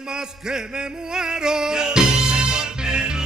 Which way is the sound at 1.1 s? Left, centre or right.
Centre.